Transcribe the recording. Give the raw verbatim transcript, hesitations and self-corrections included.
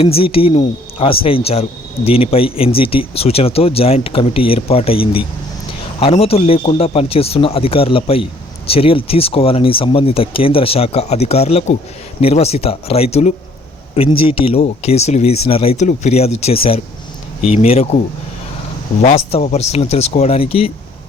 ఎన్జీటీను ఆశ్రయించారు. దీనిపై NGT సూచనతో joint committee ఏర్పాటయింది. అనుమతులు లేకుండా పనిచేస్తున్న అధికారులపై చర్యలు తీసుకోవాలని సంబంధిత కేంద్ర శాఖ అధికారులకు నిర్వాసిత రైతులు, ఎన్జీటీలో కేసులు వేసిన రైతులు ఫిర్యాదు చేశారు. ఈ మేరకు వాస్తవ పరిస్థితులను తెలుసుకోవడానికి.